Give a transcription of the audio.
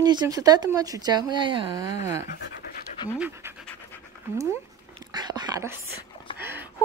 좀 쓰다듬어 주자, 호야야. 응? 응? 알았어.